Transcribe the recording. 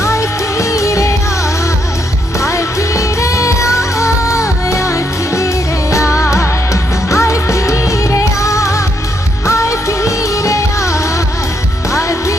আয় ফিরে আয়, আয় ফিরে আয়, আয় ফিরে আয়, আয় ফিরে আয়, আয় ফিরে আয়, আয়।